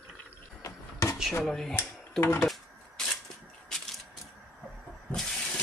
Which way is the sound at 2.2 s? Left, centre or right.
Left.